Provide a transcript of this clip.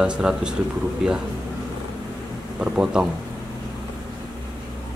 Rp100.000 per potong.